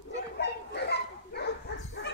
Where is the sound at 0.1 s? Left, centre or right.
Left.